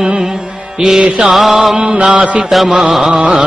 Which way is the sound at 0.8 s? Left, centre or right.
Centre.